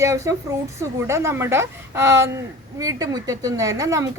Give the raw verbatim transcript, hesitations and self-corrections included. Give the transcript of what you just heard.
അത്യാവശ്യം ഫ്രൂട്ട്സ് കൂടെ നമ്മുടെ ആ, വീട്ടുമുറ്റത്തു നിന്ന് തന്നെ നമുക്ക്.